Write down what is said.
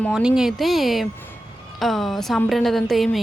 Morning అయితే సాంబ్రాణి అదంతా ఏమి.